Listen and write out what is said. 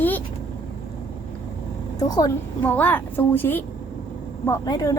ทุกคนบอกว่าซูชิ บอกไม่รู้.